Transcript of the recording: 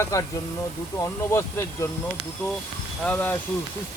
টাকার জন্য, দুটো অন্নবস্ত্রের জন্য, দুটো সুস্থ।